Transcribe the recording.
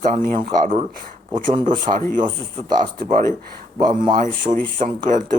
স্থানীয় কারোর প্রচণ্ড শারীরিক অসুস্থতা আসতে পারে বা মায়ের শরীর সংক্রান্ত।